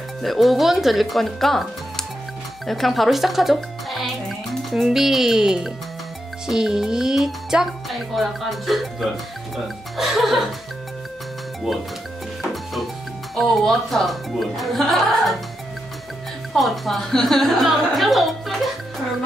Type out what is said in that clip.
네, 5분 드릴 거니까 네, 그냥 바로 시작하죠. 네. 준비 시작. 아, 이거 약간 Water. 어, water. Water. Water. 나 웃겨서 못.